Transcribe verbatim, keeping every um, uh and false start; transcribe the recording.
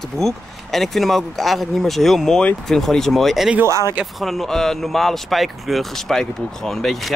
Broek. En ik vind hem ook eigenlijk niet meer zo heel mooi. Ik vind hem gewoon niet zo mooi. En ik wil eigenlijk even gewoon een uh, normale spijkerkleurige spijkerbroek gewoon. Een beetje